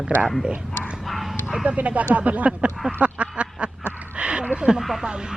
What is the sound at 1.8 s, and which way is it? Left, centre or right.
Speech, right.